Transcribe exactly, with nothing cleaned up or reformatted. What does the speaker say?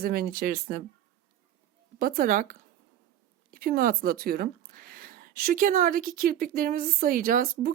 Malzemenin içerisine batarak ipimi atlatıyorum. Şu kenardaki kirpiklerimizi sayacağız. Bu